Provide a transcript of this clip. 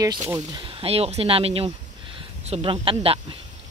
Years old. Ayaw kasi namin yung sobrang tanda.